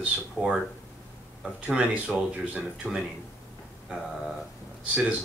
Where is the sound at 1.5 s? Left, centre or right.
Centre.